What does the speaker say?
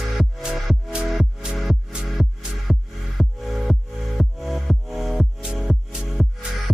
(no speech)